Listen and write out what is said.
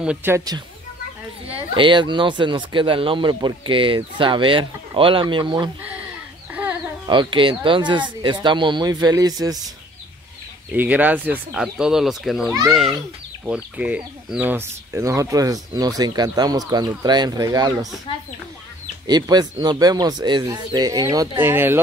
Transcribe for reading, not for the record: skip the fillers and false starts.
Muchacha. Así es. Ella no se nos queda el nombre porque saber. Hola, mi amor. Ok, entonces estamos muy felices y gracias a todos los que nos ven, porque nosotros nos encantamos cuando traen regalos. Y pues nos vemos en el